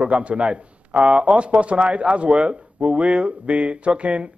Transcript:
Program tonight. On Sports Tonight as well, we will be talking